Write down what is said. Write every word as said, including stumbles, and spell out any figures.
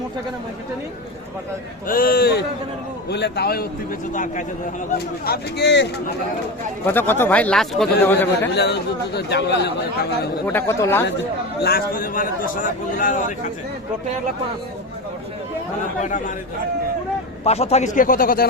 এই বলে তাও অতি বেঁচে তো আর কাছে আমার গরু বেচে। কত কত ভাই লাস্ট কত দেওয়া যাবে ওটা? জামলা না করে। ওটা কত লাস্ট? লাস্ট মানে দশ হাজার পনেরো হাজার করে খাচ্ছে। কয়টা মারে। পাশে থাকিস কে কত কত।